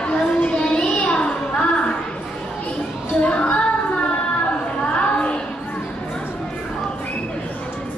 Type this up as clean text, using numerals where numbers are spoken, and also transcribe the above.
Nandini అమ్మ, దుర్గమ్మ.